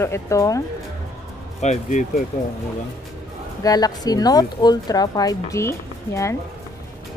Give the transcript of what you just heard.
Itong 5G ito, ano lang? Galaxy Note Ultra 5G. Yan.